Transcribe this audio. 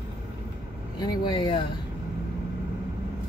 Anyway,